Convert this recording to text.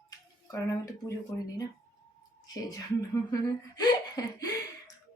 কারণ আমি তো পুজো করিনি না, সেই জন্য।